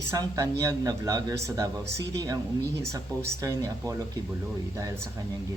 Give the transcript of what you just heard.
Isang tanyag na vlogger sa Davao City ang umihi sa poster ni Apollo Quiboloy dahil sa kanyang